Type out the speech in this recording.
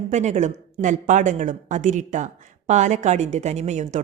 കളും നെൽപ്പാടങ്ങളും അതിരിട്ട പാലക്കാടിന്റെ തനിമയും.